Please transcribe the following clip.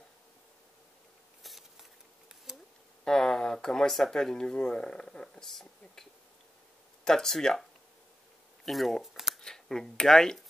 Ah, comment il s'appelle le nouveau Tatsuya Himuro. Guy.